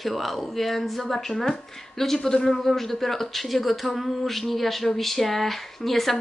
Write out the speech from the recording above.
Wow, więc zobaczymy. Ludzie podobno mówią, że dopiero od trzeciego tomu Żniwiarz robi się niesamowicie.